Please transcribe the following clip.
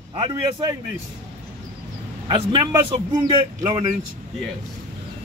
And we are saying this as members of Bunge la Wananchi. Yes.